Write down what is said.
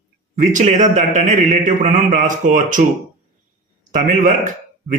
Which లేదా that అనే relative pronoun రాసుకోవచ్చు. తమిళ్ వర్క్.